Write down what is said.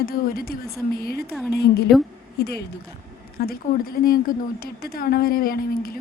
ഒരു ദിവസം 7 തവണയെങ്കിലും ഇത് എഴുതുക. അതിൽ കൂടുതൽ നിങ്ങൾക്ക് 108 തവണ വരെ വേണമെങ്കിലും.